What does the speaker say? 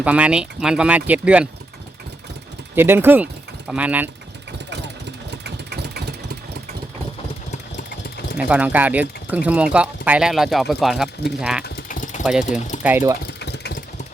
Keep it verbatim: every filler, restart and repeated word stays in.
ประมาณนี้มันประมาณเจ็ดเดือน เจ็ดเดือนครึ่งประมาณนั้น นั่นก็น้องก้าวเดี๋ยวครึ่งชั่วโมงก็ไปแล้วเราจะออกไปก่อนครับวิ่งช้า พอจะถึงไกลด้วย